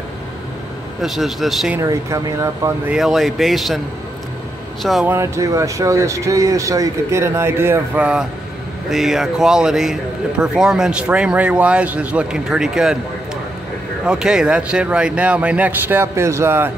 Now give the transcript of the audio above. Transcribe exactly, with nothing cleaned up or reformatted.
This is the scenery coming up on the L A Basin. So I wanted to uh, show this to you so you could get an idea of uh, the uh, quality. The performance, frame rate wise, is looking pretty good. Okay, that's it right now. My next step is uh,